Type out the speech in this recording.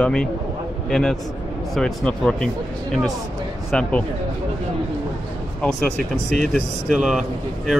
Dummy in it, so it's not working in this sample. Also, as you can see, this is still a air.